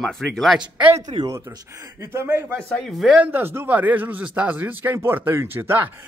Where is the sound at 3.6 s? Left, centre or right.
Right.